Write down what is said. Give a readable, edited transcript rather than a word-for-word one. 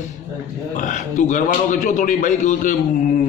تون گهر وارو کي چئو ٿوري ڀائي.